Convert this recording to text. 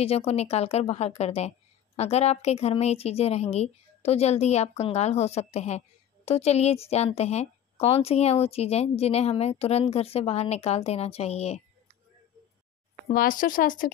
चीज़ों को निकाल कर बाहर कर दें। अगर आपके घर में ये चीज़ें रहेंगी तो जल्द ही आप कंगाल हो सकते हैं। तो चलिए जानते हैं कौन सी हैं वो चीज़ें जिन्हें हमें तुरंत घर से बाहर निकाल देना चाहिए। वास्तुशास्त्र।